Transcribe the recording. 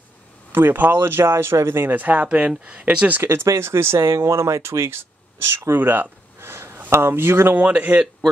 We apologize for everything that's happened. It's basically saying one of my tweaks screwed up. You're going to want to hit.